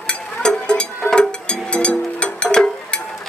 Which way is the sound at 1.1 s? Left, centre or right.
Centre.